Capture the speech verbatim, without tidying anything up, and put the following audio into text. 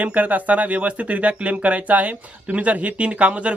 करत असताना व्यवस्थितरित्या क्लेम करायचा आहे. तुम्ही जर हे तीन कामं जर